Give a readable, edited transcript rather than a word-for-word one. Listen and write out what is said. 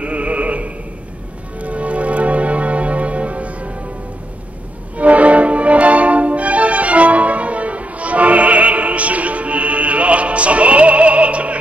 W chwilach samotnych.